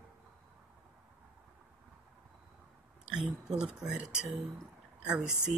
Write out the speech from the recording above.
I am full of gratitude. I receive.